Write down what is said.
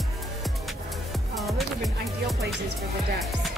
Oh, those have been ideal places for the ducks.